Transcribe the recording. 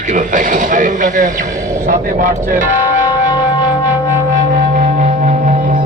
Kilocycles. বালুরঘাটের 7ই মার্চের।